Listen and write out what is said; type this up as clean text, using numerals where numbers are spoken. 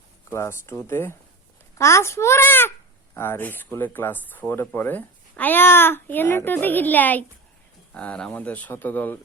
Class 2-তে। Class 4। আর স্কুলে class 4-এ পড়ে। আয়া, এনে টুতে গিলাই। আর আমাদের শতদল।